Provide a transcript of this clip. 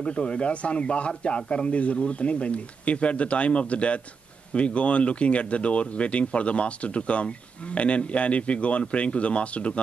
ਪ੍ਰਗਟ ਹੋਏਗਾ, ਸਾਨੂੰ ਬਾਹਰ ਝਾਕ ਕਰਨ ਦੀ ਜ਼ਰੂਰਤ ਨਹੀਂ ਪੈਂਦੀ। If at the time of the death we go on looking at the door, waiting for the master to come, and if we go on praying to the master to come,